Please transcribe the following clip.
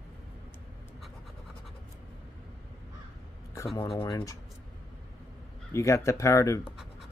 Come on, orange. You got the power to...